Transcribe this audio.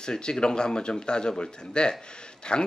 있을지 그런 거 한번 좀 따져볼 텐데, 당.